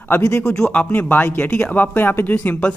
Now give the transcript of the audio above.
अभी देखो जो आपने बाय किया, ठीक है, अब आपका यहाँ पे जो सिंपल।